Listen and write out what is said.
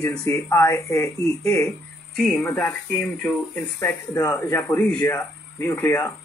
Agency IAEA team that came to inspect the Zaporizhzhia nuclear